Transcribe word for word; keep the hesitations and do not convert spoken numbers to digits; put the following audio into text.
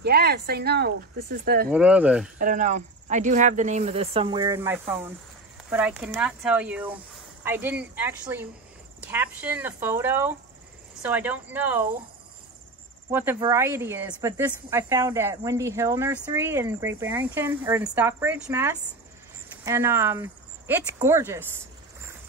Yes, I know. This is the... What are they? I don't know. I do have the name of this somewhere in my phone, but I cannot tell you. I didn't actually caption the photo, so I don't know what the variety is. But this I found at Windy Hill Nursery in Great Barrington, or in Stockbridge, Mass. And um, it's gorgeous.